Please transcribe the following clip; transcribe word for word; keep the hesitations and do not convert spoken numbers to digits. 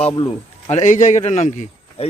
বাবলু। আর এই জায়গাটার নাম কি? এই।